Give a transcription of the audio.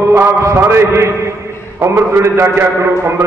آپ سارے ہی امرت ویلے جاگیا کرو۔ امرت۔